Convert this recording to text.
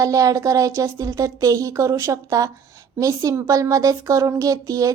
Add करायचे असतील तर तेही करू शकता. मी सिम्पलमध्येच करून घेते.